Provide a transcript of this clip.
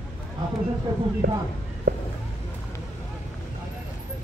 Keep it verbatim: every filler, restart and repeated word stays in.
A troszeczkę później pan.